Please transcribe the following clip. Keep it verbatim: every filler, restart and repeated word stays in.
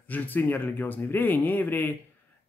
Жильцы нерелигиозные евреи, не евреи.